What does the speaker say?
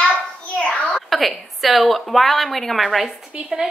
Okay, so while I'm waiting on my rice to be finished,